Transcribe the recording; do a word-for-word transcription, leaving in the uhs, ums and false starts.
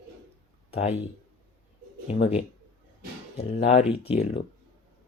ತಾಯಿ ನಿಮಗೆ ಎಲ್ಲ ರೀತಿಯಲ್ಲೂ.